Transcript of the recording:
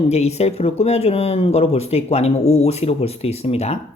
이제 itself를 꾸며주는 거로 볼 수도 있고 아니면 OOC로 볼 수도 있습니다.